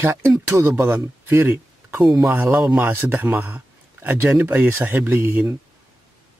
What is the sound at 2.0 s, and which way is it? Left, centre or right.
Speech, centre.